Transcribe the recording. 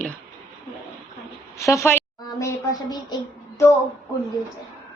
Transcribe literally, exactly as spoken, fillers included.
सफाई। हाँ, मेरे पास अभी एक दो गुंडे थे।